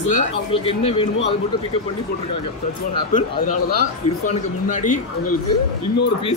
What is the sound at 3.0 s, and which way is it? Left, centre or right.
Speech, left.